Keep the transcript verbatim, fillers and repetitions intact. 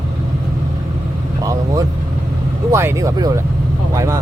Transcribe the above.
อ๋อตรงนู้น ก็ไวนี่หว่าไม่โดนเลยไวมาก